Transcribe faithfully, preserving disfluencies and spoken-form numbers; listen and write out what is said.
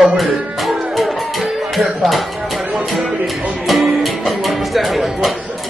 With it. Hip hop. What's that mean?